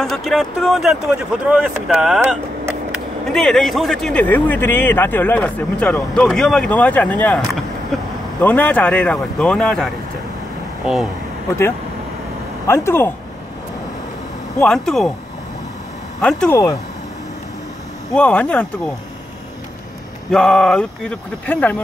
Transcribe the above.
변속기랑 뜨거운지 안 뜨거운지 보도록 하겠습니다. 근데 내가 이 동영상 찍는데 외국 애들이 나한테 연락이 왔어요. 문자로. 너 위험하게 너무 하지 않느냐? 너나 잘해라고 하죠. 너나 잘해 진짜. 어우. 어때요? 안 뜨거워. 오, 안 뜨거워. 안 뜨거워요. 와, 완전 안 뜨거워. 야, 이거 펜 닮은.